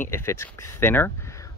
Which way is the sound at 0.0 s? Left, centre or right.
Centre.